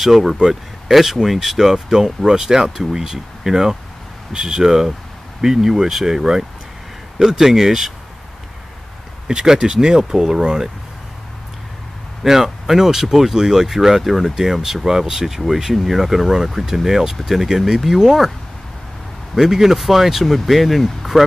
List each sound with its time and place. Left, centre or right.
0.0 s speech: centre
9.3 s speech: centre
12.2 s speech: centre
19.3 s speech: centre